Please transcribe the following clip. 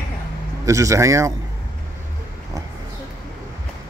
Is this a hangout?